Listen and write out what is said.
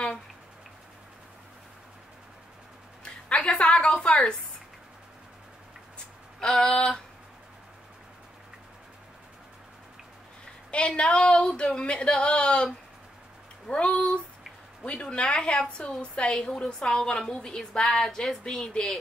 I guess I'll go first. And no, the rules, we do not have to say who the song on the movie is by, just being that.